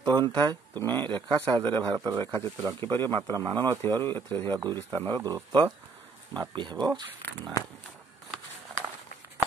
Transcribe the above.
ହୋଇନଥାଏ। ତୁମେ ରେଖା ସାହାଯ୍ୟରେ ଭାରତର ରେଖାଚିତ୍ର ଆଙ୍କିପାରିବ, ମାତ୍ର ମାନ ନଥିବାରୁ ଏଥିରେ ଥିବା ଦୁଇଟି ସ୍ଥାନର ଦୂରତ୍ୱ ମାପି ହେବ ନାହିଁ।